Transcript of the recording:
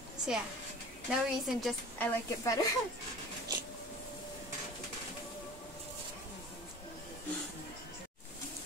So yeah, no reason, just I like it better.